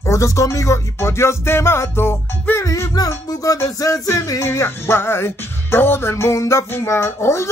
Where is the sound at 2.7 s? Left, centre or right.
Left.